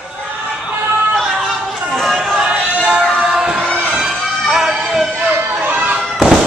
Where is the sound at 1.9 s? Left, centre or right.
Centre.